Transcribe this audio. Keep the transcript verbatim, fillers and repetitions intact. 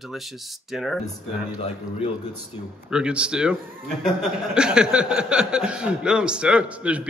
Delicious dinner. It's gonna be like a real good stew. Real good stew? No, I'm stoked. There's